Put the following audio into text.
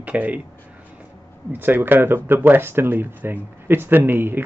UK. You'd say we're kind of the Westernly thing. It's the knee.